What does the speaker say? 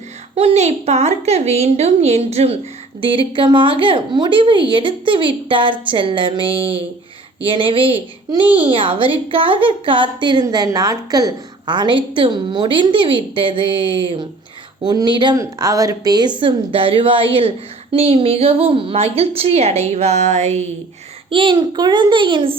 உன்னை பார்க்க வேண்டும் என்றும் தீர்க்கமாக முடிவு எடுத்து விட்டார் செல்லமே. எனவே நீ அவருக்காக காத்திருந்த நாட்கள் அனைத்தும் முடிந்துவிட்டது. உன்னிடம் அவர் பேசும் தருவாயில் நீ மிகவும் மகிழ்ச்சி அடைவாய். என் குழந்தையின்.